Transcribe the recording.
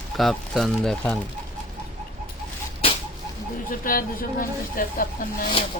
কাপ্তান দেখান। 200 টাকা, 250 টাকা কাপ্তান নেই।